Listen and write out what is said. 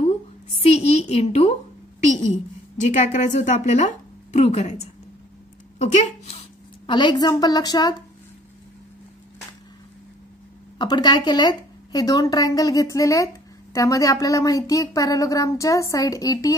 CE into TE, जे काय करायचं होतं आपल्याला? प्रूव्ह करायचं. ओके, आलं एक्झाम्पल लक्षात? आपण काय केलंय? हे दोन ट्रायंगल घेतलेले आहेत. त्यामध्ये आपल्याला माहिती आहे पॅरालोग्रामच्या साईड 80.